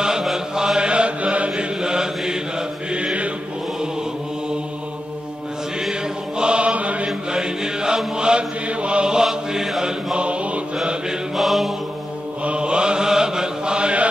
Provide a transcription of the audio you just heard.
الحياة للذين في القبور. المسيح قام من بين الأموات ووطئ الموت بالموت ووهب الحياة.